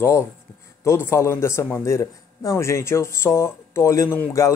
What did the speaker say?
Todo falando dessa maneira. Não, gente, eu só tô olhando um lugar.